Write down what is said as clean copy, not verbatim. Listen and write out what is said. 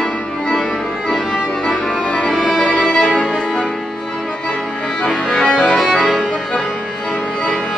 (no speech)